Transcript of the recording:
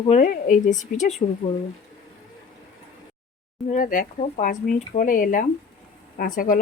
করে এই রেসিপিটা শুরু করব। বন্ধুরা দেখো, 5 মিনিট পরে এলাম। কাঁচা কলা।